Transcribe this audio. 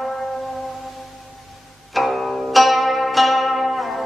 (no speech)